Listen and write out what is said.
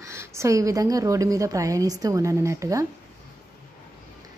So ఈ విధంగా road మీద ప్రయాణిస్తూ ఉన్నాను అన్నట్టుగా.